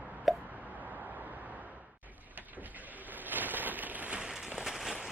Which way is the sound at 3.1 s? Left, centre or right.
Right.